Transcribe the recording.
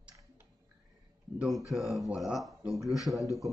Donc voilà, donc le cheval de combat.